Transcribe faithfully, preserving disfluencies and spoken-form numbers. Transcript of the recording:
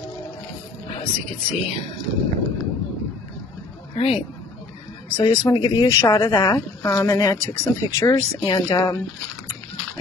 As you can see. All right. So I just want to give you a shot of that. Um, and I took some pictures, and um,